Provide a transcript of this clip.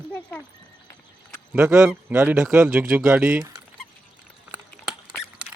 ढकल गाडी, ढकल, झुकझुक गाडी.